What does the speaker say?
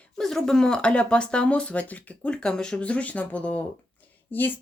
Ми зробимо а-ля паста Амосова, тільки кульками, щоб зручно було їсти.